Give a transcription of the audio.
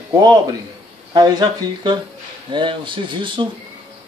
Cobre, aí já fica, né, o serviço.